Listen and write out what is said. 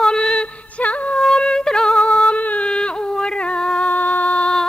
มช้ำตรมอุรา